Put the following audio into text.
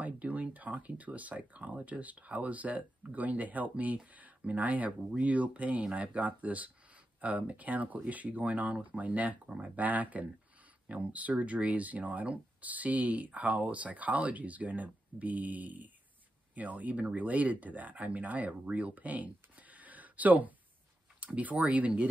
I doing talking to a psychologist? How is that going to help me? I mean, I have real pain. I've got this mechanical issue going on with my neck or my back, and surgeries. I don't see how psychology is going to be, even related to that. I mean, I have real pain. So before I even get